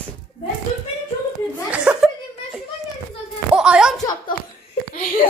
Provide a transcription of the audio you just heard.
Ben dökmedim ki oğlum. Ben dökmedim. Ben şuradan geldim zaten. O ayağım çarptı.